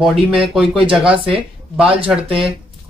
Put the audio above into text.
Body में कोई कोई जगह से बाल झड़ते हैं।